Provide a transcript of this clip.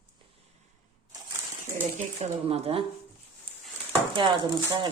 Şöyle kek kalıbıma da kağıdımı serdim.